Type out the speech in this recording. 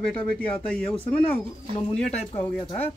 बेटा बेटी आता ही है। उस समय ना नमूनिया टाइप का हो गया था।